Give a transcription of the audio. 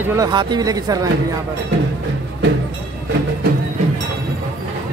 जो लोग हाथी भी लेके चल रहे हैं यहाँ पर।